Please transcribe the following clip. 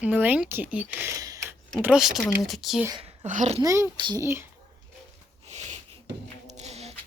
Миленькі і просто вони такі гарненькі і.